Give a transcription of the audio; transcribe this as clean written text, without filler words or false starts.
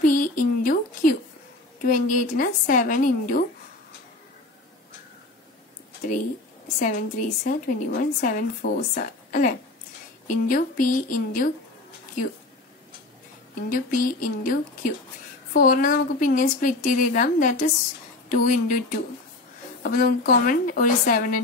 P into Q. 28-ന് 7 into 3, 7 3 21, 7 4 അല്ലേ? Into P into Q into P into Q. ഫോറിനെ നമുക്ക് പിന്നെ split ചെയ്ത് എഴുതാം. That is 2 into 2. അപ്പോൾ നമുക്ക് കോമൺ ഒരു 7.